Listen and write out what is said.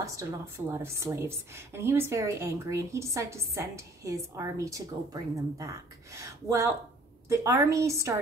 Lost an awful lot of slaves, and he was very angry, and he decided to send his army to go bring them back. Well, the army started.